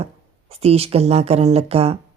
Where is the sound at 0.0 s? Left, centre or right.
Right.